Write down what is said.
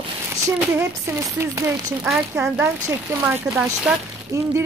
Şimdi hepsini sizler için erkenden çektim arkadaşlar. İndirim.